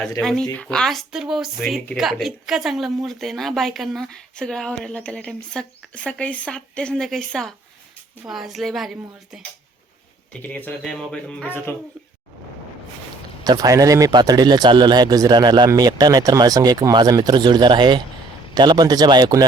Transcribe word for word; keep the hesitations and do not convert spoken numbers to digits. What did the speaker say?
आणि आज तर भाऊ इतका इतका चांगला मुहूर्त आहे ना, बायकांना सगळं आवरायला त्याला टाइम सक सकाळी सात ते संध्याकाळी सहा. वाजले भारी मुहूर्त आहे. ठीक आहे, चला द्या मोबाईल, मी जातो. तर फायनली मी पाथर्डीला चाललेलो आहे गजराण्याला. मी एकटा नाही तर माझ्या संग एक माझा मित्र जोडीदार आहे, त्याला पण त्याच्या बायकोने.